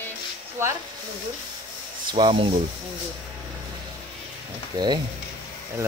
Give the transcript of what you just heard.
Suar, Munggur. Swa Munggul. Munggur. Okay.